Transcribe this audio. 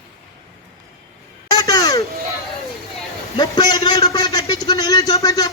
35,000 రూపాయలు కట్టించుకున్న ఇల్లు చూపించు.